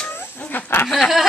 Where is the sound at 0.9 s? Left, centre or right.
Centre.